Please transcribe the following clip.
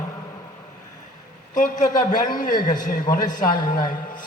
তোর দাদা ভ্যান নিয়ে গেছে, ঘরে চাল নাই।